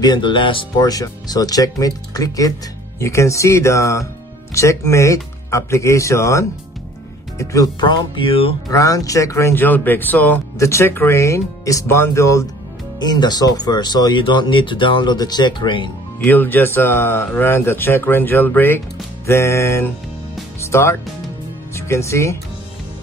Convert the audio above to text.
Be in the last portion. So Checkm8, click it. You can see the Checkm8 application. It will prompt you run Checkra1n jailbreak. So the Checkra1n is bundled in the software, so you don't need to download the Checkra1n. You'll just run the Checkra1n jailbreak, then start. As you can see.